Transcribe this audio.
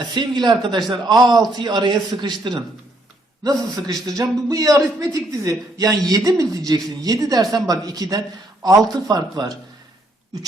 Sevgili arkadaşlar, A6'yı araya sıkıştırın. Nasıl sıkıştıracağım? Bu bir aritmetik dizi. Yani 7 mi diyeceksin? 7 dersen bak 2'den 6 fark var.